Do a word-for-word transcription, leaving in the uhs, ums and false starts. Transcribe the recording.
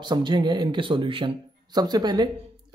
समझेंगे इनके सॉल्यूशन। सबसे पहले।